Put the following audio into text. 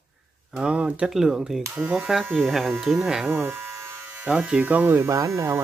Đó, chất lượng thì không có khác gì hàng chính hãng mà. Đó, chỉ có người bán nào.